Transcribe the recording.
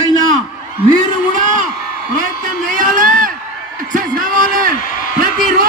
అయినా మీరు కూడా ప్రయత్నం చేయాలి, సక్సెస్ కావాలి. ప్రతిరోజు.